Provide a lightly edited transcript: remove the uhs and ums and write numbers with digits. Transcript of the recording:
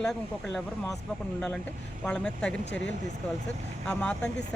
ఇలాగ ఇంకొకళ్ళు ఎవరు మోసపోకుండా ఉండాలంటే వాళ్ళ మీద తగిన చర్యలు తీసుకోవాలి సార్. ఆ మాతంగి.